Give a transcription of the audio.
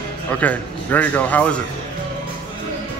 Okay, there you go. How is it?